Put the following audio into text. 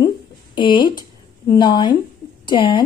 8, 9, 10.